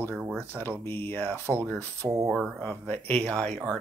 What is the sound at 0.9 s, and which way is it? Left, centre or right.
Speech, left.